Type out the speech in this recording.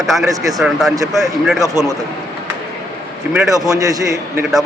కాంగ్రెస్కి వేస్తాడంట అని చెప్పి ఇమ్మీడియట్గా ఫోన్ పోతుంది. ఇమ్మీడియట్గా ఫోన్ చేసి నీకు డబ్బు.